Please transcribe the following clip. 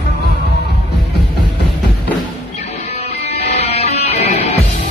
(no speech)